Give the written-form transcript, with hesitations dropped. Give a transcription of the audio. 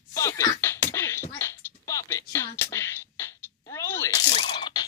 Bop it. Bop it. Chocolate. Roll it.